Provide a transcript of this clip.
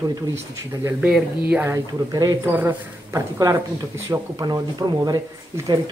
Turistici, dagli alberghi ai tour operator, in particolare appunto che si occupano di promuovere il territorio.